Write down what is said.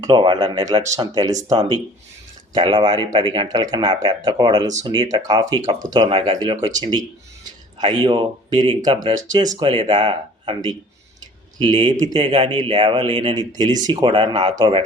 ఇంట్లో వాళ్ళ నిర్లక్ష్యం తెలుస్తోంది. తెల్లవారి 10 గంటలకి నా పెద్ద కోడలు సునీత కాఫీ కప్పుతో నా గదిలోకి వచ్చింది. అయ్యో, మీరు ఇంకా బ్రష్ చేసుకోలేదా అంది. లేపితే గానీ లేవలేనని తెలిసి కూడా నాతో.